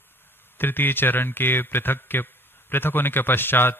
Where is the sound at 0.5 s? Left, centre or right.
Left.